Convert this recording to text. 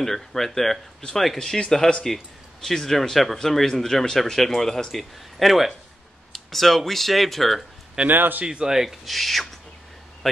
Right there. Which is funny because she's the husky. She's the German Shepherd. For some reason, the German Shepherd shed more of the husky. Anyway, so we shaved her, and now she's like.